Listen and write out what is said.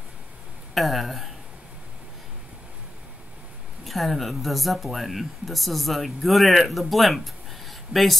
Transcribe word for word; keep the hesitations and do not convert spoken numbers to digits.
Uh, kind of the, the Zeppelin. This is the good air, the blimp, based.